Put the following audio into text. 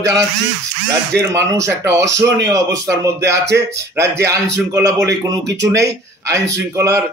জানাচ্ছি। রাজ্যের মানুষ একটা অসহনীয় অবস্থার মধ্যে আছে। রাজ্যে আইন শৃঙ্খলা বলে কোনো কিছু নেই। আইন শৃঙ্খলার